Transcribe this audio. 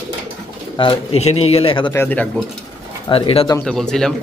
আর এসে নিয়ে গেলে 1000 টাকা দিয়ে রাখবো। আর এটার দাম তো বলছিলাম।